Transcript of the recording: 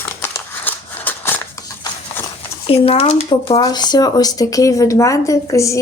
І нам попався ось такий ведмедик зі.